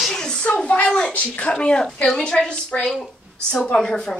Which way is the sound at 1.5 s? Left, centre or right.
Left.